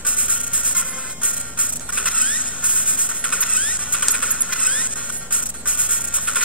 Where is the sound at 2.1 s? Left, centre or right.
Left.